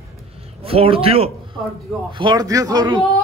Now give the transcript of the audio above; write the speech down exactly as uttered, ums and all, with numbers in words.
फोड़ दियो, फोड़ दियो, फोड़ दियो थोरू।